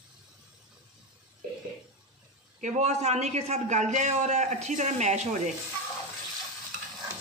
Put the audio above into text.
कि वो आसानी के साथ गल जाए और अच्छी तरह मैश हो जाए।